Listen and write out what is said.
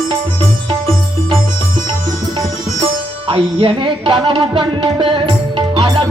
ஐயனே கனவு கண்டு.